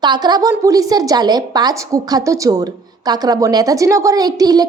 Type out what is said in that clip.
কাকড়াবন পুলিশের জালে 5 কুখ্যাত চোর। কাকড়াবন নেতাজিনগরের একটি।